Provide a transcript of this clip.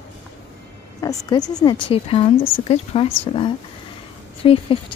That's good, isn't it? £2. That's a good price for that. 3.50.